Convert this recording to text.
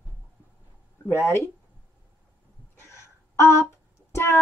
Ready? Up, down.